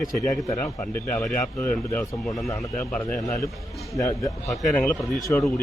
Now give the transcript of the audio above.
ശരിയാക്കി തരാം, ഫണ്ടിന്റെ അപര്യാപ്തതയുണ്ട് ദേവസ്വം ബോർഡെന്നാണ് അദ്ദേഹം പറഞ്ഞത്. എന്നാലും ഭക്തജനങ്ങൾ പ്രതീക്ഷയോടുകൂടി.